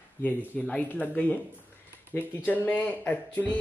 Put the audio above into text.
ये देखिए लाइट लग गई है। ये किचन में एक्चुअली।